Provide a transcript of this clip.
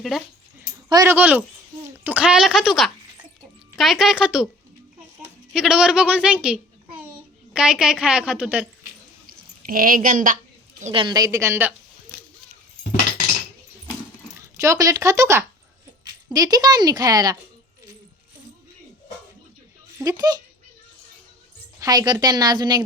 इकडे होय रे गोलू, तू खायला खातो का? काय काय खातो? इकडं वर बघून सांग की काय काय खाया खातो तर. हे गंदा गंदा इथे गंदा. चॉकलेट खातो का? देते का अन्नी खायला? देते. हाय कर त्यांना अजून एक.